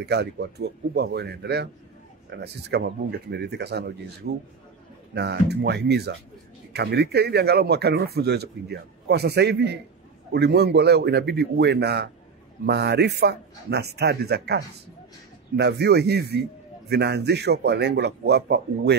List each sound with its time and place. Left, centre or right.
0.0 s speech: right